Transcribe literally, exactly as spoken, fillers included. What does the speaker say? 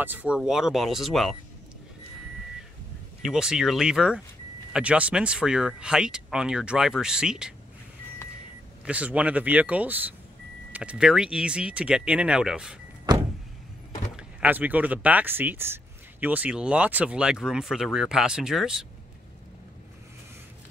For water bottles as well. You will see your lever adjustments for your height on your driver's seat. This is one of the vehicles that's very easy to get in and out of. As we go to the back seats, you will see lots of leg room for the rear passengers.